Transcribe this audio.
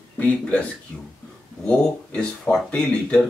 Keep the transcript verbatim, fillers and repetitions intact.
P plus Q, वो इस चालीस लीटर।